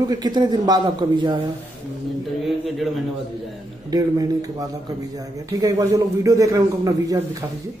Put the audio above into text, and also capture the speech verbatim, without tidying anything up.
के कितने दिन बाद आपका वीजा आया? इंटरव्यू के डेढ़ महीने बाद वीजा आया मेरा। डेढ़ महीने के बाद आपका वीजा आ गया। ठीक है, एक बार जो लोग वीडियो देख रहे हैं उनको अपना वीजा दिखा दीजिए।